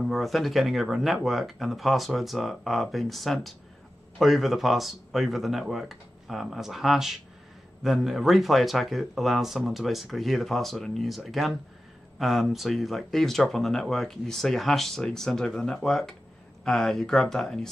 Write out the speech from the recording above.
We're authenticating over a network and the passwords are being sent over the network as a hash. Then a replay attack allows someone to basically hear the password and use it again. So you like eavesdrop on the network, you see a hash being sent over the network, you grab that and you